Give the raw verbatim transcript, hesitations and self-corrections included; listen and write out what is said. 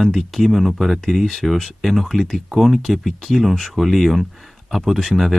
Αντικείμενο παρατηρήσεως ενοχλητικών και ποικίλων σχολίων από τους συναδέλφους.